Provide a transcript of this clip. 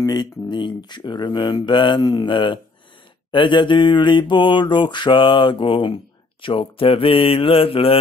Nincs örömöm benne, egyedüli boldogságom, csak te véled.